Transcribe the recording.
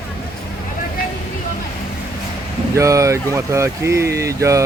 জয় গোমাতা কি জয়।